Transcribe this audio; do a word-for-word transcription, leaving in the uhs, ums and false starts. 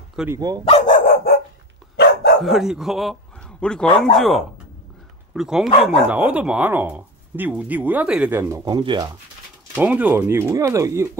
그리고 그리고 우리 공주, 우리 공주 뭐 나오도 뭐하노? 니, 니 우야도 이래 됐노, 공주야. 공주, 니 우야도.